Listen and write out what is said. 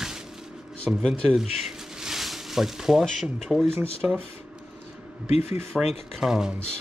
Some vintage, like, plush and toys and stuff. Beefy Frank Konz.